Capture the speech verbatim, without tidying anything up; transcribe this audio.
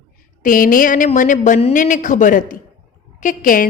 તેને અને મને બંનેને ખબર હતી કે.